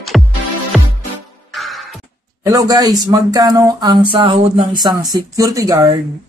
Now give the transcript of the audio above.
Hello guys, magkano ang sahod ng isang security guard?